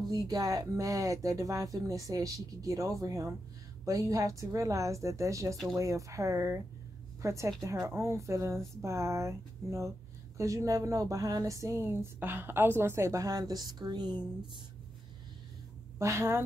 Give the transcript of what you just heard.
Got mad that Divine Feminine said she could get over him, but you have to realize that that's just a way of her protecting her own feelings by, you know, because you never know behind the scenes. I was going to say behind the screens. Behind